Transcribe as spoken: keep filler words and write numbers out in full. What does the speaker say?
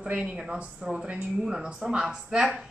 Training, al nostro training uno, al nostro master.